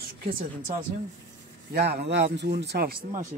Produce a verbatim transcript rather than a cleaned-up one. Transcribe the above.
Şu keçesini çalşyn. Ýagyny zadyny suwuny çalyşdym maşyn.